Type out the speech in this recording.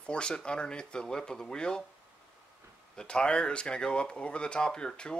Force it underneath the lip of the wheel. The tire is going to go up over the top of your tool.